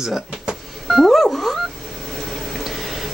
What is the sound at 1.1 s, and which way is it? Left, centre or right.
Music, centre.